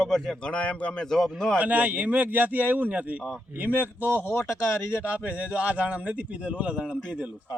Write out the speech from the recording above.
બરોબર છે. ઘણા એમ કે અમે જવાબ ન અને આ આપીએ. હિમેક જ્યાંથી આવ્યું ને ત્યાંથી હિમેક તો 100% રિઝલ્ટ આપે છે. જો આ ધાણામાં નથી પીધેલું, ઓલા ધાણામાં પીધેલું.